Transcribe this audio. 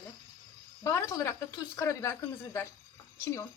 Baharat olarak da tuz, karabiber, kırmızı biber, kimyon.